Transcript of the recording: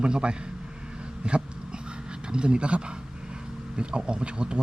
มันเข้าไป นี่ครับ ดำสนิทแล้วครับ เดี๋ยวเอาออกมาโชว์ตัว